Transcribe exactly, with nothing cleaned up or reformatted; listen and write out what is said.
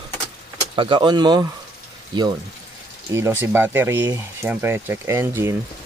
Pagka-on mo, yun. Ilaw si battery, syempre check engine.